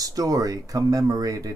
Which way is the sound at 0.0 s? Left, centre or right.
Right.